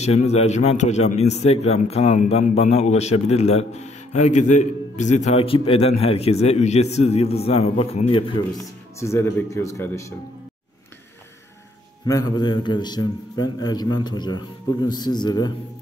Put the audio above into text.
Ercüment Hocam Instagram kanalından bana ulaşabilirler. Herkese, bizi takip eden herkese ücretsiz yıldızname bakımını yapıyoruz. Sizleri bekliyoruz kardeşlerim. Merhaba değerli kardeşlerim, ben Ercüment Hoca. Bugün sizlere